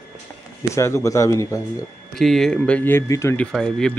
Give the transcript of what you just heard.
ये शायद लोग बता भी नहीं पाएंगे कि ये B25, ये।